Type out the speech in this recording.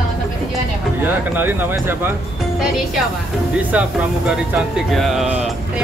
Sampai tujuan ya, Pak. Iya, kenalin namanya siapa? Saya Disha, Pak. Disa, pramugari cantik ya.